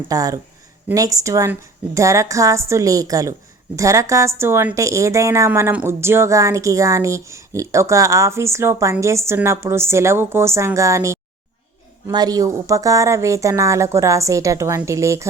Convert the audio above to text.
అంటారు. Next one దరఖాస్తు లేఖలు. దరఖాస్తు అంటే ఏదైనా మనం ఉద్యోగానికి కానీ, ఒక ఆఫీస్లో పనిచేస్తున్నప్పుడు సెలవు కోసం కానీ మరియు ఉపకార వేతనాలకు రాసేటటువంటి లేఖ.